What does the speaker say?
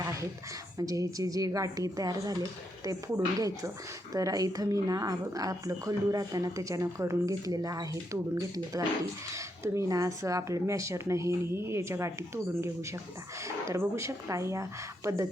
आहेत. म्हणजे ह्याचे जे गाठी तयार झाले ते फोडून घ्यायचं. तर इथं मी ना आपलं खल्लू राहताना त्याच्यानं करून घेतलेलं आहे, तोडून घेतलं गाठी. तुम्ही ना असं आपलं मॅशरनं हे याच्या गाठी तोडून घेऊ शकता. तर बघू शकता या पद्धती.